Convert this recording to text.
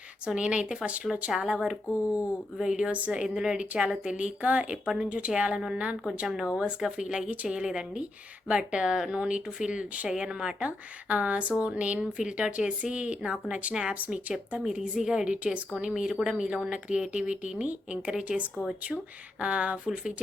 So నేనైతే ఫస్ట్లో చాలా వరకు వీడియోస్ ఎందులో ఎడిట్ చేయాలో తెలియక, ఎప్పటి నుంచో చేయాలని ఉన్నా కొంచెం నర్వస్గా ఫీల్ అయ్యి చేయలేదండి. But no need to feel shy అనమాట. సో నేను ఫిల్టర్ చేసి నాకు నచ్చిన యాప్స్ మీకు చెప్తా. మీరు ఈజీగా ఎడిట్ చేసుకొని మీరు కూడా మీలో ఉన్న క్రియేటివిటీని ఎంకరేజ్ చేసుకోవచ్చు, ఫుల్ఫిల్.